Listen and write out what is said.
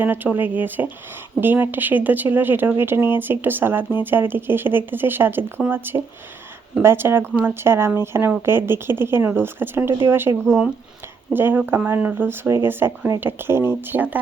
যেন চলে গিয়েছে। ডিম একটা সিদ্ধ ছিল, সেটাও কেটে নিয়েছি, একটু সালাদ নিয়েছি। আর এদিকে এসে দেখতেছি সাজিদ ঘুমাচ্ছে, বেচারা ঘুমাচ্ছে। আর আমি এখানে ওকে দেখিয়ে দেখিয়ে নুডলস খাচ্ছিলাম, যদিও সে ঘুম। যাই হোক, আমার নুডলস হয়ে গেছে, এখন এটা খেয়ে নিচ্ছি। সাথে।